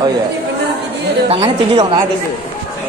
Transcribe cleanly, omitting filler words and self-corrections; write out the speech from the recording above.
Oh iya. Tangannya tinggi dong, tangannya tinggi.